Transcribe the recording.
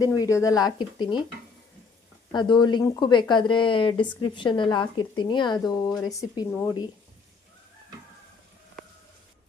ವೀಡಿಯೋದಲ್ಲಿ ಹಾಕಿರ್ತೀನಿ. ಅದು ಲಿಂಕು ಬೇಕಾದರೆ ಡಿಸ್ಕ್ರಿಪ್ಷನಲ್ಲಿ ಹಾಕಿರ್ತೀನಿ, ಅದು ರೆಸಿಪಿ ನೋಡಿ.